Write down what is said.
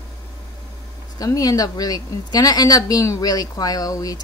It's gonna end up being really quiet while we